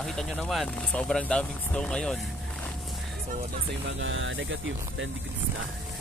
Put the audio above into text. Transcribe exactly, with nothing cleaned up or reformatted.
Nakita nyo naman, sobrang daming snow ngayon. So, nasa yung mga negative ten degrees na.